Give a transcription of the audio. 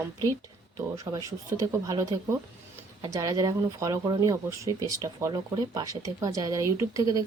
Complete. তো সবাই সুস্থ থেকো, ভালো থেকো। আর যারা যারা এখনও ফলো করোনি অবশ্যই পেজটা ফলো করে পাশে থেকো। আর যারা যারা ইউটিউব থেকে।